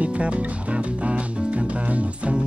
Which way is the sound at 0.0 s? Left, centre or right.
Right.